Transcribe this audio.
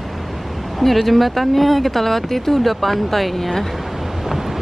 Ini ada jembatannya, kita lewati itu udah pantainya.